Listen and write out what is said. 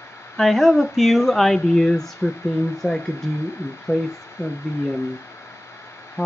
I have a few ideas for things I could do in place of the